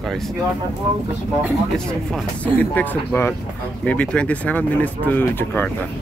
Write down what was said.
Guys, it's so fast. So it takes about maybe 27 minutes to Jakarta.